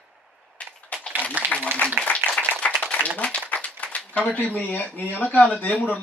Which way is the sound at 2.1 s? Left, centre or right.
Left.